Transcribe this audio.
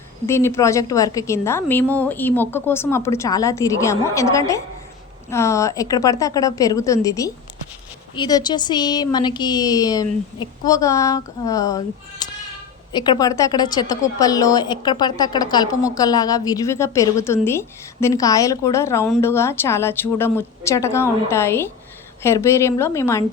దీన్ని project work కింద మేము ఈ మొక్క కోసం అప్పుడు చాలా తిరిగాము. ఎందుకంటే ఎక్కడ పడితే అక్కడ పెరుగుతుంది ఇది. ఇది వచ్చేసి మనకి ఎక్కువగా ఎక్కడ పడితే అక్కడ చెత్త కుప్పల్లో, ఎక్కడ పడితే అక్కడ కలుపు మొక్కల్లాగా విరివిగా పెరుగుతుంది. దీని కాయలు కూడా రౌండ్గా చాలా చూడముచ్చటగా ఉంటాయి. హెర్బేరియంలో మేము.